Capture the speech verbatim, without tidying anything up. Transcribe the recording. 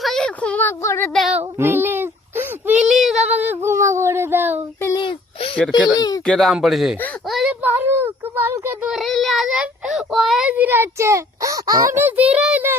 আমাকে ক্ষমা করে দাও প্লিজ, প্লিজ আমাকে ক্ষমা করে দাও প্লিজ। কে- কে- কেটা আম পড়েছে? ওরে ফারুক, ফারুককে ধরে নিয়ে আসেন, ওয়ে দিরাচ্ছে, আমরা দিরাই না।